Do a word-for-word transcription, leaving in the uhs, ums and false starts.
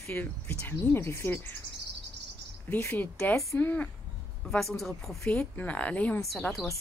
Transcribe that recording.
Viel Vitamine, wie viel, wie viel dessen, was unsere Propheten, alayhim salatu.